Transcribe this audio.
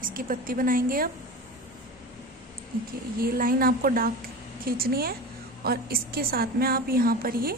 इसकी पत्ती बनाएंगे। अब देखिए ये लाइन आपको डार्क खींचनी है और इसके साथ में आप यहाँ पर ये।